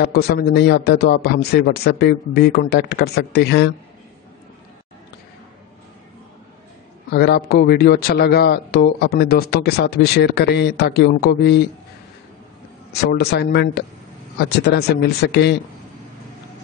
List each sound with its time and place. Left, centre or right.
0.0 s a man's voice: left
7.1 s a man's voice: left
13.1 s a man's voice: left